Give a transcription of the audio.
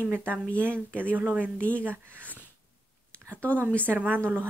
También, que Dios lo bendiga. A todos mis hermanos los